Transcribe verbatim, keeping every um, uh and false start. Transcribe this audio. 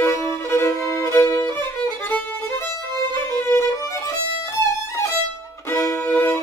(no speech)